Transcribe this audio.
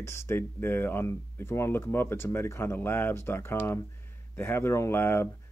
If you want to look them up, it's americanalabs.com. They have their own lab.